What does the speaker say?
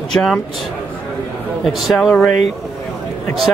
Jumped, accelerate,